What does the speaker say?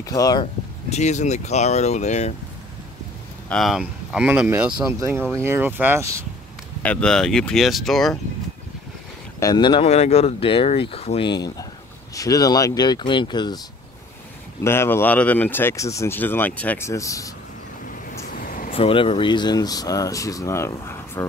Car. Tia's in the car right over there. I'm gonna mail something over here real fast at the UPS store. And then I'm gonna go to Dairy Queen. She doesn't like Dairy Queen because they have a lot of them in Texas, and she doesn't like Texas for whatever reasons. She's not for